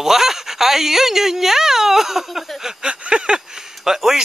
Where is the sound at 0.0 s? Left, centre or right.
Centre.